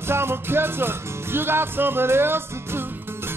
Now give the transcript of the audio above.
Time to catch up, you got something else to do.